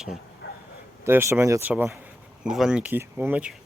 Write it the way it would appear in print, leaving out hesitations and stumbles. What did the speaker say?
To jeszcze będzie trzeba dywaniki umyć.